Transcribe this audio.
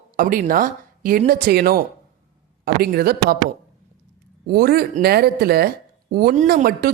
அப்படின்னா என்ன செய்யணும் அப்படிங்கிறத பார்ப்போம். ஒரு நேரத்தில் ஒன்றை மட்டும்.